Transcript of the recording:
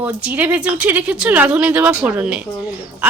জিরে ভেজে উঠিয়ে রেখেছো, রাঁধুনি দেওয়া ফোড়নে। ফোড়নে দেবো।